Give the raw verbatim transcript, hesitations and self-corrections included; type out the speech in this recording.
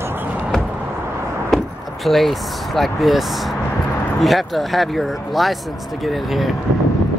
A place like this, you have to have your license to get in here.